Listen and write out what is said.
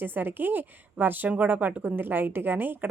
వచ్చేసరికి వర్షం కూడా పట్టుకుంది లైట్గానే. ఇక్కడ.